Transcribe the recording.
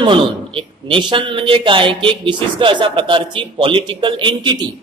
म्हणून. एक नेशन म्हणजे काय की एक विशिष्ट अशा प्रकारची पॉलिटिकल एंटिटी.